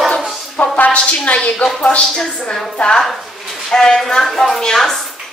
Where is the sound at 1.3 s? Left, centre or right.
Left.